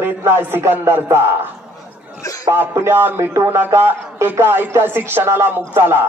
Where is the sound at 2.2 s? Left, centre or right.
Left.